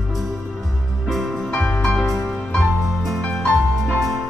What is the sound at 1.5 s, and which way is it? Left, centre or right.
Music, left.